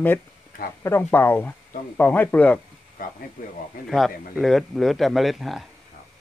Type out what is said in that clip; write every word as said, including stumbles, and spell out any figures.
ม็ด ครับ ก็ต้องเป่า ต้อง เป่าให้เปลือก กลับให้เปลือกออกให้เหลือ ครับ แต่เมล็ด เหลือเหลือแต่เมล็ดฮะ ครับ